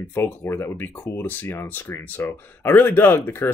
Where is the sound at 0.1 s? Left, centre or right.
Left.